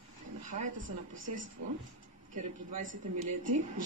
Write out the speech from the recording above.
Nahajate se na posestvu, kjer je pred 20 leti.